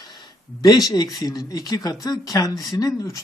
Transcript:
5 eksiğinin 2 katı kendisinin 3.